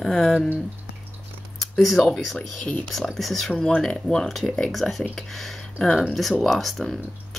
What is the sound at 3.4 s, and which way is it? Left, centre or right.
Speech, centre.